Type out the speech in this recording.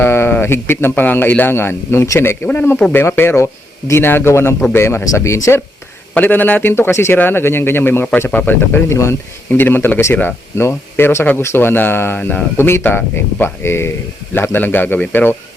higpit ng pangangailangan nung chinek, eh, wala namang problema, pero ginagawa ng problema. Sasabihin, "Sir, palitan na natin to kasi sira na, ganyan-ganyan, may mga parts na papalitan." Pero hindi naman talaga sira, no? Pero sa kagustuhan na kumita, eh, lahat na lang gagawin. Pero